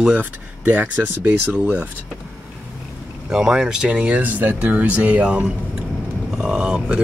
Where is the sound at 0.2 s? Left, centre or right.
Right.